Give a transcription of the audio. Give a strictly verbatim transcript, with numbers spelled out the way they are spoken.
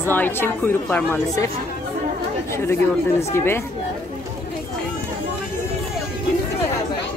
İmza için kuyruk var maalesef. Şöyle gördüğünüz gibi.